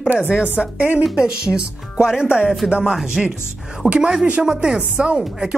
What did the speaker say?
Presença MPX 40F da Margiris. O que mais me chama atenção é que